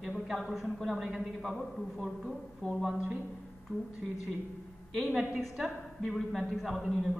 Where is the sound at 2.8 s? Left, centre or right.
Right.